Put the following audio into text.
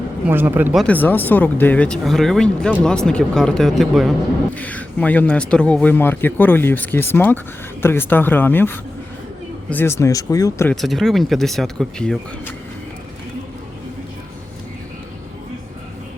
Можна придбати за 49 гривень для власників карти АТБ. Майонез торгової марки "Королівський смак" 300 грамів зі знижкою 30 гривень 50 копійок.